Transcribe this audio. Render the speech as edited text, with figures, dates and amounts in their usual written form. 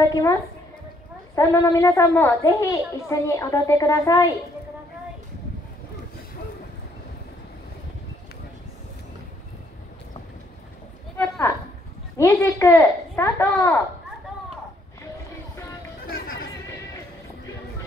だきます。スタンドの皆さんもぜひ一緒に踊ってください。では、ミュージックスタート。